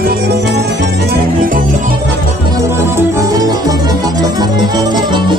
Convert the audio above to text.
(no speech)